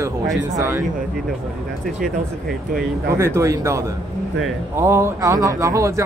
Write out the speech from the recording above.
火星塞，一合金的火星塞，这些都是可以对应到，都可以对应到的。对。哦，然后这样。